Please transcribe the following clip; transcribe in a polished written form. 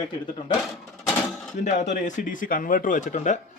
എടുത്തിട്ടുണ്ട്. ഇതിന്റെ അകത്തൊരു AC DC converter വെച്ചിട്ടുണ്ട്.